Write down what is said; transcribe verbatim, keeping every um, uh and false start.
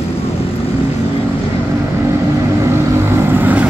(no speech)